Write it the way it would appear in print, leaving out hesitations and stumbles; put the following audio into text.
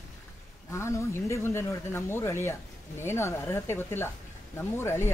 ನಾನು ಹಿಂದೆ ಮುಂದೆ ನೋಡಿದೆ, ನಮ್ಮೂರು ಅಳಿಯ, ಇನ್ನೇನು ಅರ್ಹತೆ ಗೊತ್ತಿಲ್ಲ, ನಮ್ಮೂರು ಅಳಿಯ.